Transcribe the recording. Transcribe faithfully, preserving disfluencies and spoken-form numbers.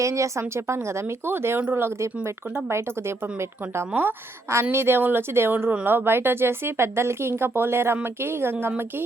ఏం చేస్తాం చెప్పాను కదా మీకు, దేవుని రూమ్లో ఒక దీపం పెట్టుకుంటాం, బయట ఒక దీపం పెట్టుకుంటాము. అన్ని దేవుళ్ళు వచ్చి దేవుని రూమ్లో, బయట వచ్చేసి పెద్దలకి ఇంకా పోలేరమ్మకి గంగమ్మకి.